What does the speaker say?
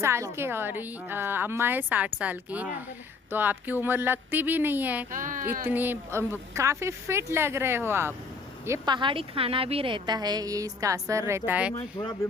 साल के और अम्मा है 60 साल की, तो आपकी उम्र लगती भी नहीं है इतनी, काफी फिट लग रहे हो आप। ये पहाड़ी खाना भी रहता है, ये इसका असर रहता है। मैं थोड़ा।